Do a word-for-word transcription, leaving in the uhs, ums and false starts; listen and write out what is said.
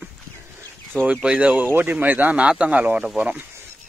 So இப்போ இதை ஓட்டி மாதிரி தான் நாத்தங்கால் ஓட்ட போகிறோம்.